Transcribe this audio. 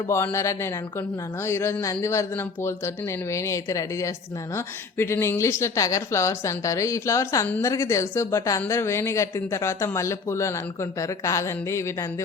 బాగున్నారని నేను అనుకుంటున్నాను. ఈరోజు నందివర్ధనం పూలతోటి నేను వేణి అయితే రెడీ చేస్తున్నాను. వీటిని ఇంగ్లీష్లో టగర్ ఫ్లవర్స్ అంటారు. ఈ ఫ్లవర్స్ అందరికీ తెలుసు, బట్ అందరూ వేణి కట్టిన తర్వాత మల్లెపూలు అని అనుకుంటారు. కాదండి, ఇవి నంది.